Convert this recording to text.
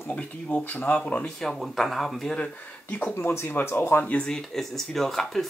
Ob ich die überhaupt schon habe oder nicht habe und dann haben werde. Die gucken wir uns jedenfalls auch an. Ihr seht, es ist wieder rappelvoll.